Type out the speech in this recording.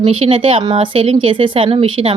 Machine అయితే selling చేసేసాను. Machine.